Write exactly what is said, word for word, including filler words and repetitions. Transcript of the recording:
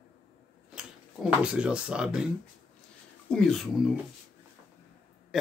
Como vocês já sabem, o Mizuno é